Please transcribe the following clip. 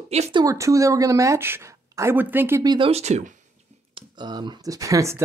If there were two that were going to match, I would think it'd be those two. This pair's